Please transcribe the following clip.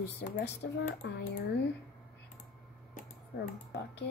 Use the rest of our iron for a bucket.